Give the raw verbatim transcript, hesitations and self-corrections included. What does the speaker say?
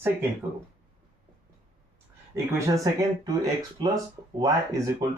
Second करू. Equation second, two x plus y is equal.